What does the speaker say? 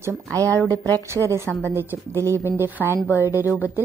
അയാളുടെ പ്രേക്ഷകരെ സംബന്ധിച്ചും ദിലീപിന്റെ ഫാൻ ബോയുടെ രൂപത്തിൽ.